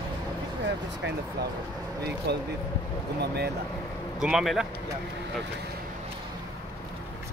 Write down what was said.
I think we have this kind of flower. We call it gumamela. Gumamela? Yeah. Okay.